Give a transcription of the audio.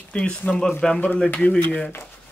30 number बैम्बर लगी हुई है।